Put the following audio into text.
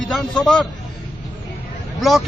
বিধানসভার ব্লকে।